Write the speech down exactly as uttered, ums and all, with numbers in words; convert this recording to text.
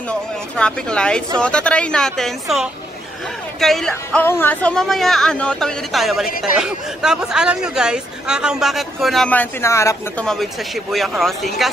No, traffic light. So, tatry natin. So, kaila, oo nga. So, mamaya, ano, tawid ulit tayo, balik tayo. Tapos, alam nyo guys, uh, kung bakit ko naman pinangarap na tumawid sa Shibuya Crossing. Kasi,